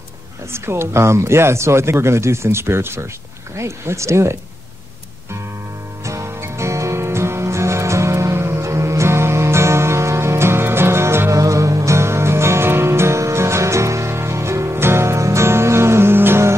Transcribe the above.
That's cool. Yeah, so I think we're going to do Thin Spirits first. Great. Let's do it.